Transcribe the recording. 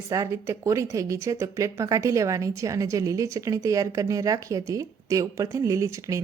સારી રીતે કોરી થઈ ગઈ છે, તો પ્લેટમાં કાઢી લેવાની છે અને જે લીલી ચટણી તૈયાર કરીને રાખી હતી તે ઉપરથી લીલી ચટણી.